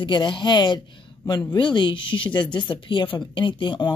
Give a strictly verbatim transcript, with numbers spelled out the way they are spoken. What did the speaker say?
To get ahead when really she should just disappear from anything.